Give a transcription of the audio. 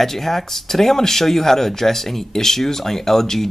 GadgetHacks. Today I'm going to show you how to address any issues on your LG